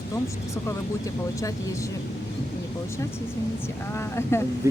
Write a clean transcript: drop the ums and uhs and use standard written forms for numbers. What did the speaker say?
Том, что сколько вы будете получать не получать, извините, а.